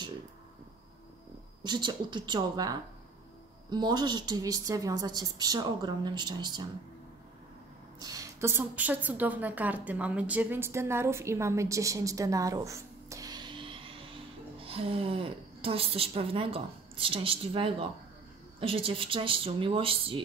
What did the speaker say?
Życie uczuciowe może rzeczywiście wiązać się z przeogromnym szczęściem. To są przecudowne karty. Mamy 9 denarów i mamy 10 denarów. To jest coś pewnego, szczęśliwego. Życie w szczęściu, miłości.